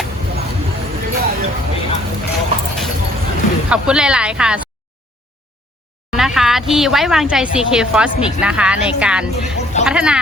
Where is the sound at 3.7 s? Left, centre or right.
Centre.